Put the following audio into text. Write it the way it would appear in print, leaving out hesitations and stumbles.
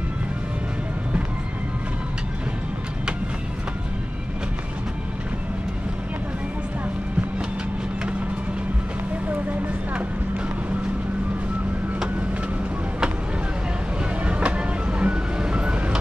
ありがとうございました。ありがとうございました。